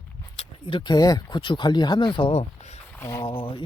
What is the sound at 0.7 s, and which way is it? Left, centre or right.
Speech, left.